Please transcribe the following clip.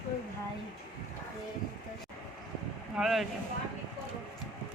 ভাই। ভালো হয়েছে।